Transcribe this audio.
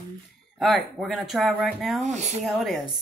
All right, we're going to try right now and see how it is.